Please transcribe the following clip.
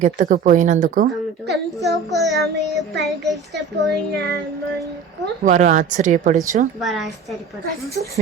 పరిగెత్తకపోయినందుకు తమతో కూడా మీరు పరిగెత్తపోయినందుకు వారు ఆశ్చర్యపడుచు వారు ఆశ్చర్యపడుచు.